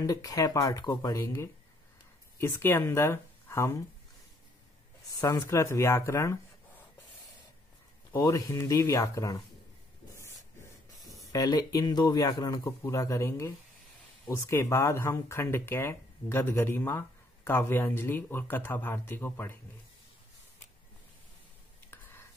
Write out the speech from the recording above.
खंड ख पाठ को पढ़ेंगे। इसके अंदर हम संस्कृत व्याकरण और हिंदी व्याकरण, पहले इन दो व्याकरण को पूरा करेंगे। उसके बाद हम खंड क, गद गरिमा, काव्यांजलि और कथा भारती को पढ़ेंगे।